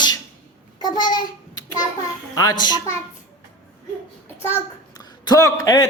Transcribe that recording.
Kapalı. Kapat. Aç. Kapat. Tok. Tok. Evet.